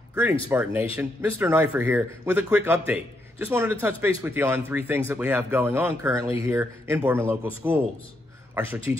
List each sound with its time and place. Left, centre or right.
0.1 s speech: centre
8.5 s speech: centre